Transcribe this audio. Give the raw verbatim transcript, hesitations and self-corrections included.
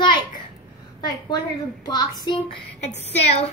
Like, like when there's boxing and sell.